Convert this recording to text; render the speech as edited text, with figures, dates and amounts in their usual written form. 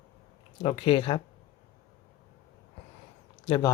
โอเคครับ เรียบร้อย